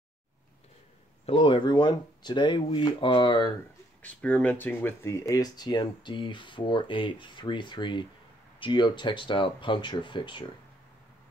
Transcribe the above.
Hello everyone. Today we are experimenting with the ASTM D4833 geotextile puncture fixture.